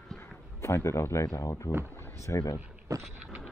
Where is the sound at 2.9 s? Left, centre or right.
Right.